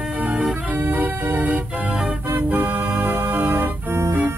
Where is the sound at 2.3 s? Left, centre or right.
Right.